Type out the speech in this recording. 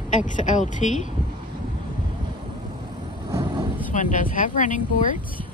XLT. This one does have running boards.